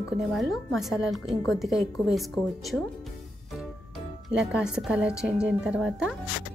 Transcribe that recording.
అనుకునే వాళ్ళు మసాలాలు ఇంకొద్దిగా ఎక్కువ వేసుకోవచ్చు. ఇలా కాస్త కలర్ చేంజ్ అయిన తర్వాత.